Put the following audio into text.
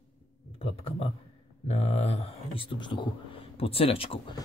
Klapkama na výstup vzduchu pod sedačkou.